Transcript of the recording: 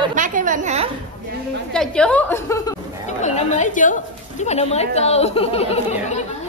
Ba Kevin hả? Chào chú. Chúc mừng năm mới chú. Chúc mừng năm mới cô.